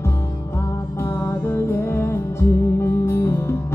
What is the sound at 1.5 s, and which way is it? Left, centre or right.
Music, left.